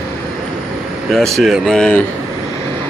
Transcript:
That's it, man.